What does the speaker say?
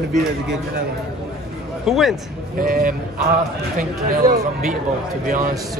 Benavidez against Canelo. Who wins? I think Canelo's unbeatable, to be honest.